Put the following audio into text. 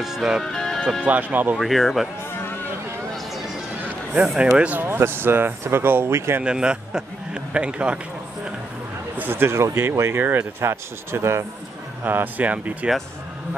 The flash mob over here, but yeah, anyways, this is a typical weekend in Bangkok. This is Digital Gateway here. It attaches to the Siam BTS.